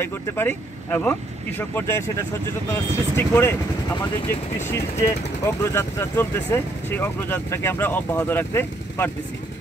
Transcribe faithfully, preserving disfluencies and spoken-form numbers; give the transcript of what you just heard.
করতে পারি এবং কৃষক পর্যায়ে সেটা সচেতনতা সৃষ্টি করে আমাদের যে কৃষির যে অগ্রযাত্রা চলতেছে সেই অগ্রযাত্রাকে আমরা অব্যাহত রাখতে পারতেছি।